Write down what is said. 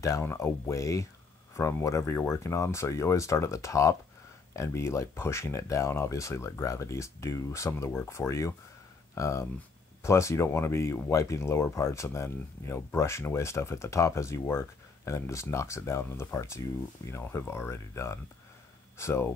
Down away from whatever you're working on. So you always start at the top and be like pushing it down. Obviously, let gravity do some of the work for you. Plus, you don't want to be wiping lower parts and then, you know, brushing away stuff at the top as you work, and then just knocks it down on the parts you know, have already done. So